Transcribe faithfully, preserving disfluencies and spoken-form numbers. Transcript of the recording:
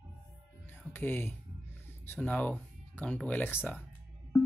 Okay, so now come to Alexa.